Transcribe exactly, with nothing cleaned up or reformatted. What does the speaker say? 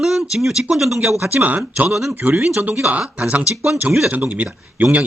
직류 직권 전동기하고 같지만 전원은 교류인 전동기가 단상 직권 정류자 전동기입니다. 용량이